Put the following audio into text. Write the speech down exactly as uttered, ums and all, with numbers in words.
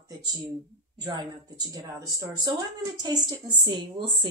That you, dry milk that you get out of the store. So I'm gonna taste it and see. We'll see.